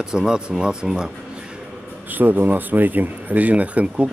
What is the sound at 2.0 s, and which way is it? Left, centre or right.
Speech, right.